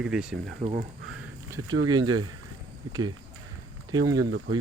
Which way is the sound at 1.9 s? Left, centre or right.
Centre.